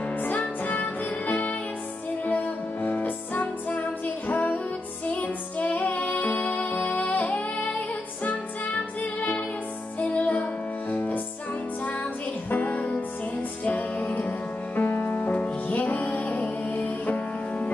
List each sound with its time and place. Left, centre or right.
0.4 s music: left
12.4 s music: left